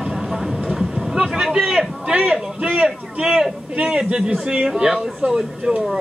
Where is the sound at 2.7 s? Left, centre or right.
Centre.